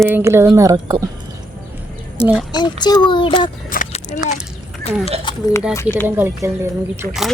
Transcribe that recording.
എങ്കിലും അത് നിറക്കും ഇങ്ങനെ. വീടാക്കിയിട്ടെല്ലാം കളിക്കലുണ്ടായിരുന്നു കിച്ചൂട്ടൻ.